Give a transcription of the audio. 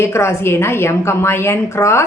A cross ஏனா m comma n cross.